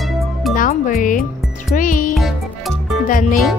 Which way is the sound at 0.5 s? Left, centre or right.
Left.